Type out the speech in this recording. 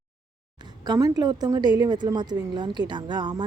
கமெண்ட்டில் ஒருத்தவங்க டெய்லியும் வெத்தலை மாற்றுவீங்களான்னு கேட்டாங்க. ஆமாம்.